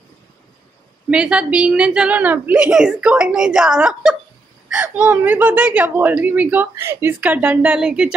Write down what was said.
मेरे साथ भींगने चलो ना प्लीज, कोई नहीं जा रहा। मम्मी पता है क्या बोल रही मेरे को, इसका डंडा लेके।